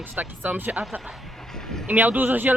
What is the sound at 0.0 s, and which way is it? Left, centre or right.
Speech, right.